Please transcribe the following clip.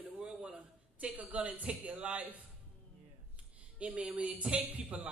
The world want to take a gun and take your life. Amen. When they take people's life.